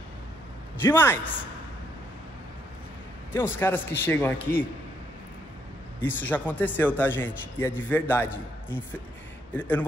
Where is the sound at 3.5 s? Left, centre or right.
Centre.